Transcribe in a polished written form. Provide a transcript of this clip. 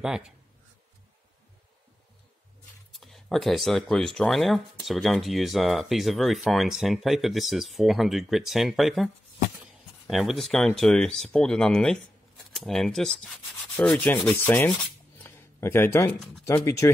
Back. Okay, so that glue's dry now. So we're going to use a piece of very fine sandpaper. This is 400 grit sandpaper. And we're just going to support it underneath and just very gently sand. Okay, don't be too